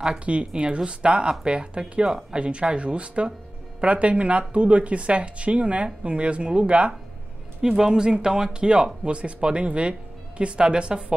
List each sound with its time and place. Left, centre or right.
0.2 s speech: right
7.6 s speech: centre